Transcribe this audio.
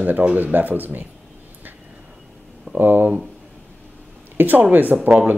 That always baffles me. It's always the problem.